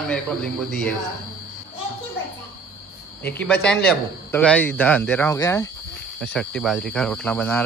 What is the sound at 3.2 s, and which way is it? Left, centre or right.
A man's voice, centre.